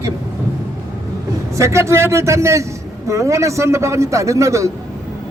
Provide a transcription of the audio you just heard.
സെക്രട്ടേറിയറ്റിൽ തന്നെ ബോണസ് എന്ന് പറഞ്ഞ് തരുന്നത്.